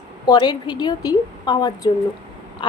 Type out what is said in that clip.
পরের ভিডিওটি পাওয়ার জন্য।